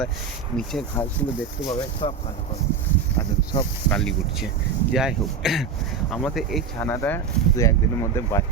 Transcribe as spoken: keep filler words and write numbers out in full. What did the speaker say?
নিচে ঘাসগুলো দেখতে পাবে সব কালো কালো, আর সব কালি উঠছে। যাই হোক, আমাদের এই ছানাটা দু একদিনের মধ্যে বাচ্চা।